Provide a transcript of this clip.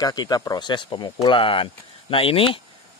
Kita proses pemukulan. Nah, ini.